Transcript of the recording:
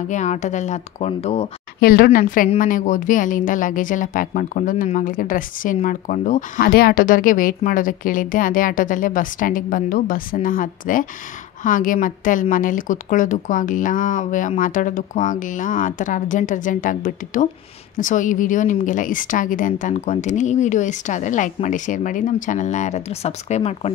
ಹಾಗೆ ಆಟೋದಲ್ಲಿ ಹತ್ಕೊಂಡು ಎಲ್ಲರೂ ನನ್ನ ಫ್ರೆಂಡ್ ಮನೆಗೆ ಹೋದ್ವಿ. ಅಲ್ಲಿಂದ ಲಗೇಜೆಲ್ಲ ಪ್ಯಾಕ್ ಮಾಡಿಕೊಂಡು ನನ್ನ ಮಗಳಿಗೆ ಡ್ರೆಸ್ ಚೇಂಜ್ ಮಾಡಿಕೊಂಡು ಅದೇ ಆಟೋದವ್ರಿಗೆ ವೆಯ್ಟ್ ಮಾಡೋದಕ್ಕೆ ಕೇಳಿದ್ದೆ. ಅದೇ ಆಟೋದಲ್ಲೇ ಬಸ್ ಸ್ಟ್ಯಾಂಡಿಗೆ ಬಂದು ಬಸ್ಸನ್ನು ಹತ್ತಿದೆ. ಹಾಗೆ ಮತ್ತೆ ಅಲ್ಲಿ ಮನೇಲಿ ಕೂತ್ಕೊಳ್ಳೋದಕ್ಕೂ ಆಗಲಿಲ್ಲ, ಮಾತಾಡೋದಕ್ಕೂ ಆಗಲಿಲ್ಲ, ಆ ಥರ ಅರ್ಜೆಂಟ್ ಅರ್ಜೆಂಟ್ ಆಗಿಬಿಟ್ಟಿತ್ತು. ಸೊ ಈ ವಿಡಿಯೋ ನಿಮಗೆಲ್ಲ ಇಷ್ಟ ಆಗಿದೆ ಅಂತ ಅಂದ್ಕೊತೀನಿ. ಈ ವಿಡಿಯೋ ಇಷ್ಟ ಆದರೆ ಲೈಕ್ ಮಾಡಿ, ಶೇರ್ ಮಾಡಿ. ನಮ್ಮ ಚಾನಲ್ನ ಯಾರಾದರೂ ಸಬ್ಸ್ಕ್ರೈಬ್ ಮಾಡ್ಕೊಂಡು.